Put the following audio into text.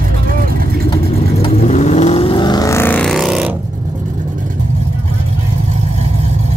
(no speech)